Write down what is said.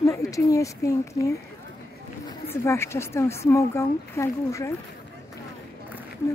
No i czy nie jest pięknie? Zwłaszcza z tą smugą na górze. No.